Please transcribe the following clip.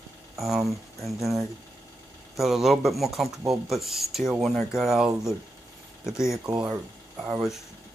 And then I felt a little bit more comfortable, but still when I got out of the vehicle, I was